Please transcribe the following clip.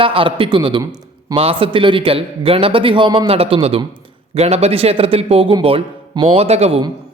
അർപ്പിക്കുന്നതും മാസത്തിലൊരിക്കൽ ഗണപതി ഹോമം നടത്തുന്നതും ഗണപതി ക്ഷേത്രത്തിൽ പോകുമ്പോൾ മോദകവും.